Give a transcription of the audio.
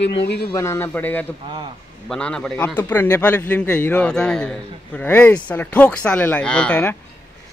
Movie भी बनाना पड़ेगा तो बनाना पड़ेगा। आप तो पूरा नेपाली फिल्म के हीरो होता है ना, पूरा ए साला ठोक साले लाई बोलता है ना।